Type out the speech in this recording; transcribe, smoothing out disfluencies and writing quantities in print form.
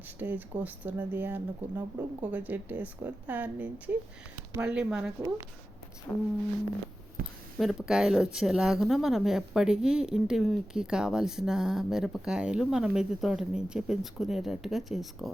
స్టేజ్కి వస్తున్నది అనుకున్నప్పుడు ఇంకొక చెట్టు వేసుకొని దాని నుంచి మళ్ళీ మనకు మిరపకాయలు వచ్చేలాగున మనం ఎప్పటికీ ఇంటికి కావాల్సిన మిరపకాయలు మనం మిద్దె తోట నుంచే పెంచుకునేటట్టుగా చేసుకోవాలి.